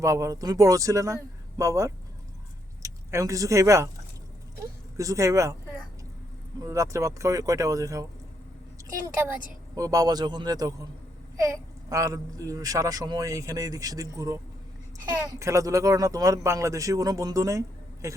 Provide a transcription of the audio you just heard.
বাবার। তুমি বড় ছিলে না বাবার? এখন কিছু খাইবা? কিছু খাইবা? রাত্রে ভাত খাও কয়টা বাজে খাও? 3টা বাজে। ও বাবা যখন যায় তখন? হ্যাঁ। আর সারা সময় এখানে এদিক সেদিক ঘুরো? হ্যাঁ। খেলাধুলা করো না? তোমার বাংলাদেশি কোনো বন্ধু নেই?